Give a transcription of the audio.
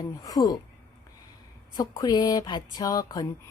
후 소쿠리에 받쳐.